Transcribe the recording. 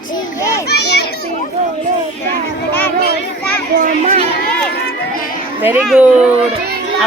Very good.